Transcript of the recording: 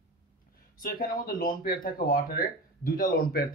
So এখানের মধ্যে lone pair থাকে ওয়াটারের, দুইটা লোন পেয়ার।